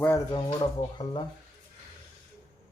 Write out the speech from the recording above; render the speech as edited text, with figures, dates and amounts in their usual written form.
बाहेर जाऊन वडापाव खाल्ला.